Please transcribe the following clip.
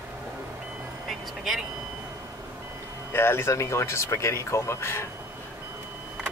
Making spaghetti. Yeah, at least I didn't go into spaghetti coma.